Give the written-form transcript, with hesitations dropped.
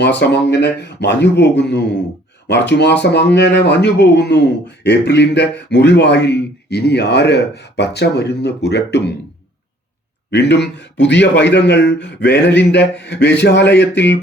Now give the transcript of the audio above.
മാസം അങ്ങനെ മാഞ്ഞു പോകുന്നു, മാർച്ചു മാസം അങ്ങനെ മാഞ്ഞു പോകുന്നു. ഏപ്രിലിന്റെ മുറിവായിൽ ഇനി ആര് പച്ചമരുന്ന് പുരട്ടും? വീണ്ടും പുതിയ പൈതങ്ങൾ വേനലിന്റെ വേശ്യാലയത്തിൽ.